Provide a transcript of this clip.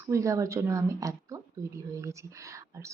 School যাওয়ার জন্য আমি একদম তৈরি হয়ে গেছি। আর।